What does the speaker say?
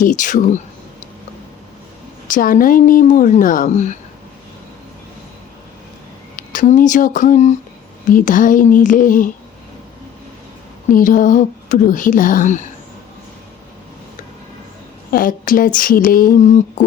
কিছু জানাইনি মোর নাম। তুমি যখন বিদায় নিলে নীরব রহিলাম, একলা ছিলেম।